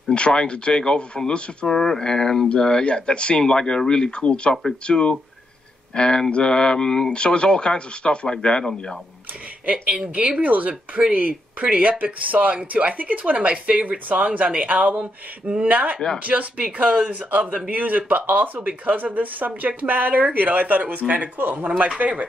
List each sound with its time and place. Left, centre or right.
0.1 s speech: left
1.7 s speech: centre
10.1 s speech: right
10.4 s speech: right
21.4 s speech: right
21.7 s speech: right